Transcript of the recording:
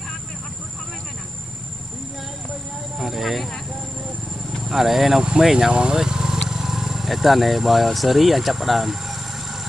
អត់ទេអត់ទេនៅក្មេងញ៉ាំបងអើយតែតើនេះបើសេរីអញចាប់ផ្ដើម។